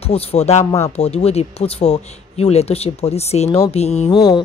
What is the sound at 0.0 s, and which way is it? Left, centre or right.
A woman's voice, left.